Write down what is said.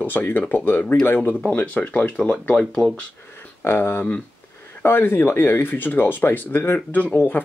So you're going to put the relay under the bonnet so it's close to the glow plugs. Or anything you like, you know, if you've just got space, it doesn't all have